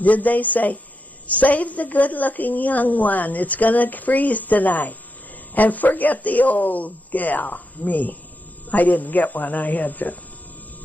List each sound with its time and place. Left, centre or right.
0.0 s a woman's voice: left